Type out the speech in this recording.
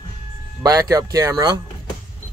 Backup camera.